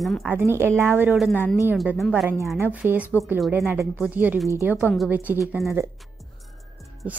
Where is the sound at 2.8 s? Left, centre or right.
Right.